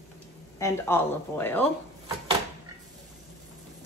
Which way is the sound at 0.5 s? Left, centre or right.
Centre.